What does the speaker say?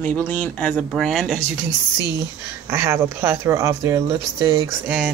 Maybelline as a brand, as you can see, I have a plethora of their lipsticks and